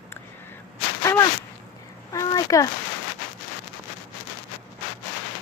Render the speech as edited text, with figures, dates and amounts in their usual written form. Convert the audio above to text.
I'm like a.